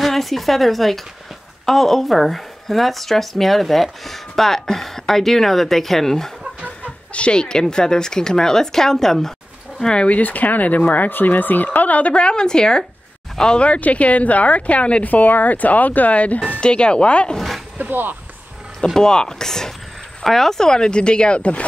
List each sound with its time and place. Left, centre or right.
0.0 s speech: centre
7.2 s a woman's voice: left
10.0 s speech: left
12.1 s speech: left
13.7 s speech: left
15.0 s speech: left
16.5 s speech: left
17.7 s speech: right
18.9 s a woman's voice: centre; by 21.6 s left